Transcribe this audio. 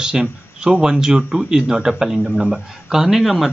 Same, so 102 is not a palindrome number. कहने का मतलब।